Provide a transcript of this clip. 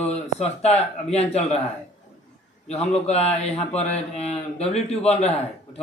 स्वच्छता अभियान चल रहा है, जो हम लोग का यहाँ पर WT बन रहा है।